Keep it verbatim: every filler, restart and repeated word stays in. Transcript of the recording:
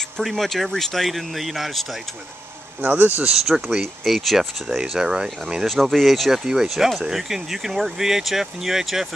Pretty much every state in the United States with it. Now this is strictly H F today, is that right? I mean, there's no V H F, U H F here. No, you can you can work V H F and U H F.